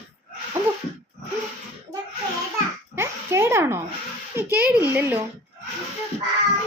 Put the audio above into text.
അമ്പോ. കേടാണോ? കേടില്ലല്ലോ.